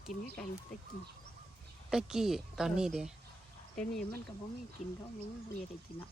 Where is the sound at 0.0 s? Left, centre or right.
Centre.